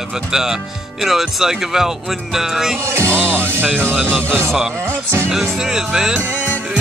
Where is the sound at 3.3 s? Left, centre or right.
Right.